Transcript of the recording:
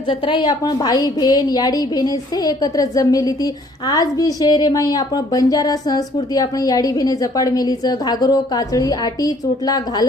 जतराई आपण भाई भेन, याडी भेने से एकत्र जम मेली ती। आज भी शहरे माई आपण बंजारा संस्कृती आपण याडी भेने जपाड मेली छ। घाघरो, काचळी, आटी, चोटला घाल।